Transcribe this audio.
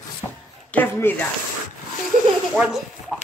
Give me that. Where the fuck?